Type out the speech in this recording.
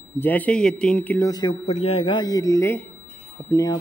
जैसे ये 3 किलो से ऊपर जाएगा ये रिले अपने आप।